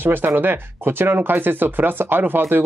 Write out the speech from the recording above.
しましたので、こちらの解説とプラスアルファという